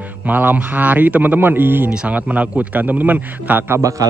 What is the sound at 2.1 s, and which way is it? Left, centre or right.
A man's voice, right.